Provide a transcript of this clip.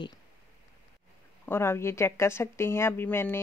और आप ये चेक कर सकते हैं, अभी मैंने।